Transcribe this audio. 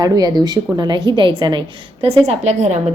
लाडू या दिवशी कुणालाही द्यायचा नाही. तसेच आपल्या घरामध्ये.